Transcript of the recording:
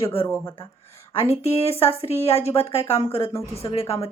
गर्व होता. आणि ती सासरी अजिबात काय काम करत नव्हती, सगळे कामं.